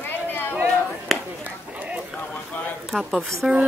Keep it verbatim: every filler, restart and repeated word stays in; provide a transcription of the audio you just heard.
Top of third.